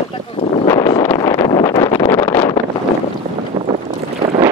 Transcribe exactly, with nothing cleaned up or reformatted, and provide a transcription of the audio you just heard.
Taką.